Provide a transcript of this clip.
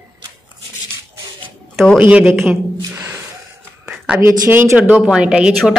तो ये देखें, अब ये 6 इंच और 2 पॉइंट है, ये छोटा।